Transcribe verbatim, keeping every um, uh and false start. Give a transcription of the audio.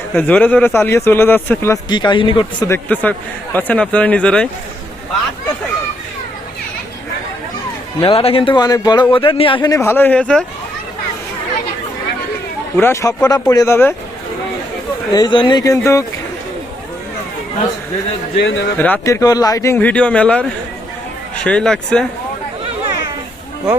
জোরে জোরে চালিয়ে চলে যাচ্ছে, প্লাস কি কাহিনী করতেছে দেখতে পাচ্ছেন আপনারা নিজেরাই। মেলাটা কিন্তু অনেক বড়, ওদের নিয়ে আসেনি ভালোই হয়েছে, ওরা সবকটা পড়ে যাবে, এই জন্যই কিন্তু রাতের পর লাইটিং ভিডিও মেলার সেই লাগছে। ও।